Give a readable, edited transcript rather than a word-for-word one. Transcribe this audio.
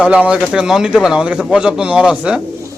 তাহলে আমাদের কাছ থেকে নর নিতে পারেন, আমাদের কাছে পর্যাপ্ত নর আছে।